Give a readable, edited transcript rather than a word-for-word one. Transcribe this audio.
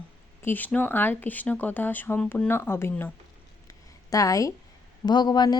কৃষ্ণ আর কৃষ্ণ কথা সম্পূর্ণ অভিন্ন। তাই ভগবানের।